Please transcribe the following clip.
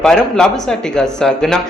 వ్యాపారం లాభసాటిగా సాగున.